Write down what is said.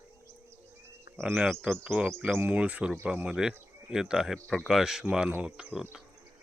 आणि आता तो आपल्या मूळ स्वरूपामध्ये येत आहे, प्रकाशमान होत होत.